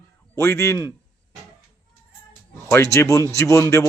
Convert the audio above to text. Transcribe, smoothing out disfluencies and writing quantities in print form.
ওই দিন হয় জীবন জীবন দেব।